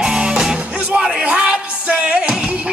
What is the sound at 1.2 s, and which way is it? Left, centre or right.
Music, right.